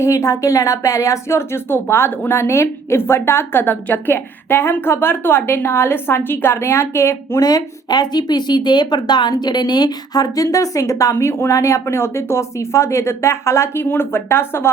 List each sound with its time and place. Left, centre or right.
0.0 s speech: left
7.4 s speech: left